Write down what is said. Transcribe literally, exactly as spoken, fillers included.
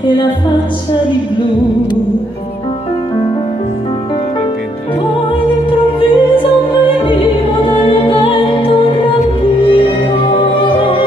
E la faccia di blu. Poi d'improvviso venivo dal vento rapito.